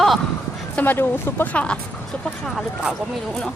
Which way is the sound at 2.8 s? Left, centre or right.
Centre.